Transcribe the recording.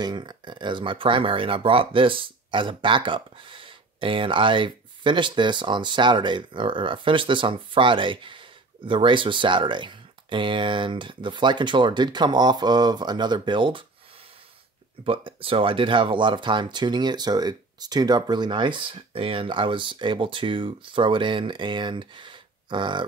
As my primary, and I brought this as a backup. And I finished this on Saturday, or I finished this on Friday. The race was Saturday, and the flight controller did come off of another build, but so I did have a lot of time tuning it. So it's tuned up really nice, and I was able to throw it in and